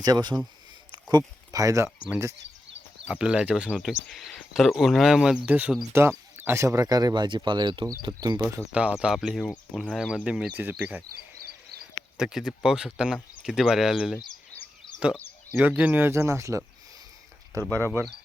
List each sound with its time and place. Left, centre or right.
0.0 s speech: right
1.5 s speech: right
3.1 s speech: centre
3.8 s speech: centre
5.9 s speech: right
8.7 s speech: centre
9.1 s speech: centre
10.6 s speech: right
12.1 s speech: centre
15.7 s speech: right